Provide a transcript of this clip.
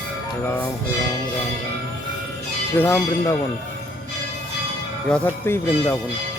রাম হরে রাম রাম রাম। শ্রীধাম বৃন্দাবন, যথার্থই বৃন্দাবন।